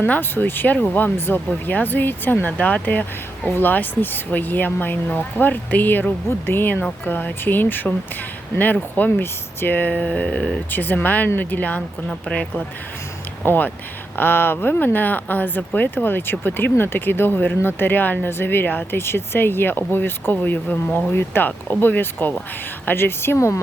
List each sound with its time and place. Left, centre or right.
0.0 s speech: left; by 10.6 s centre
10.7 s speech: left
13.4 s speech: left